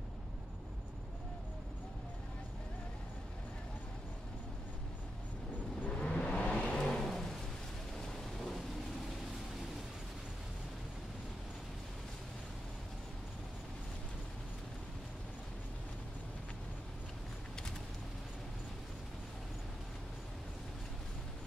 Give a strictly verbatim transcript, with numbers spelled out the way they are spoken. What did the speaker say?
(no speech)